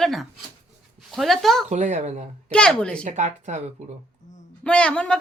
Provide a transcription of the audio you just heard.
না, খোলো তো। খোলা যাবে না। কে বলেছে? এটা কাটতে হবে পুরো। মানে এমন ভাবে।